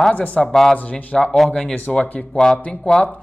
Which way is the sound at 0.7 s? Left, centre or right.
Left.